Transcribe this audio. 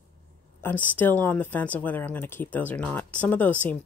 I'm still on the fence of whether I'm going to keep those or not. Some of those seem